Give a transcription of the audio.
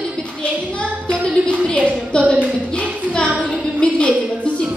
Любит Ленина, кто-то любит Брежнева, кто-то любит Ельцина, а мы любим Медведева. Тусить.